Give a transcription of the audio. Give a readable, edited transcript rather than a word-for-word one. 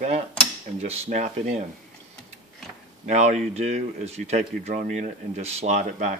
That and just snap it in. Now all you do is you take your drum unit and just slide it back.